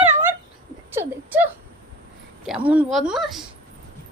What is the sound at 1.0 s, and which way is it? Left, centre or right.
Speech, centre.